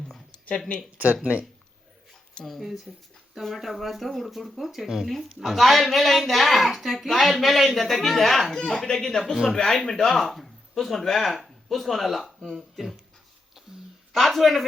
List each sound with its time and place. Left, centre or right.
0.9 s speech: right
2.6 s a man's voice: centre
9.3 s speech: centre
9.6 s speech: centre
14.1 s speech: centre